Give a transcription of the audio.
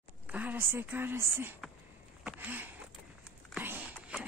ꯀꯥꯔꯁꯦ, ꯀꯥꯔꯁꯦ꯫